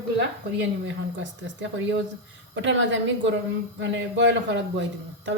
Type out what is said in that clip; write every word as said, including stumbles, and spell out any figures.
গুলা করিয়া নিব এখন আস্তে আস্তে করিয়া ওটার মাঝে আমি গরম মানে বয়েল করাত বয়াই দিব। তাহলে।